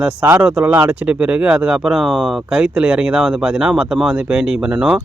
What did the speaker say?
அந்த சாரத்துலலாம் அடைச்சிட்ட பிறகு அதுக்கப்புறம் கயிற்றுல இறங்கி தான் வந்து பார்த்தீங்கன்னா மொத்தமாக வந்து பெயிண்டிங் பண்ணணும்.